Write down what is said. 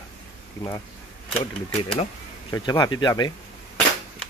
ဒီမှာကျွန်တော်ဒီလိုတင်တယ်နော်။ကျွန်တော်ချက်ပါပြပြမယ်။